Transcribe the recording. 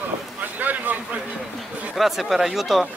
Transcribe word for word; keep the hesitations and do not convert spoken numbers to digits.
Grazie per aiuto.